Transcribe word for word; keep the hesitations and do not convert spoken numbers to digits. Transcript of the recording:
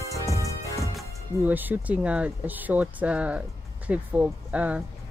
We were shooting a, a short uh, clip for uh,